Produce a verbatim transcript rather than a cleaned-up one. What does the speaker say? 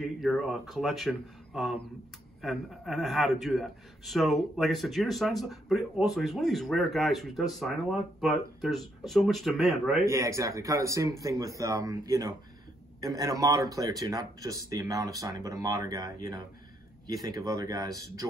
Your uh, collection um, and, and how to do that. So, like I said, Jeter signs, but also he's one of these rare guys who does sign a lot, but there's so much demand, right? Yeah, exactly. Kind of the same thing with, um, you know, and, and a modern player too, not just the amount of signing, but a modern guy. You know, you think of other guys,